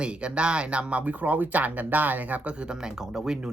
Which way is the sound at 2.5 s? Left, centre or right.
Centre.